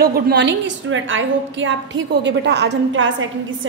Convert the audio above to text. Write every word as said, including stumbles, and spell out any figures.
Good morning student, I hope कि आप ठीक होगे बेटा। आज हम क्लास सेकंड की।